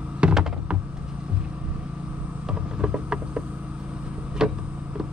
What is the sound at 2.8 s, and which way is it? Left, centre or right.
Vehicle, right.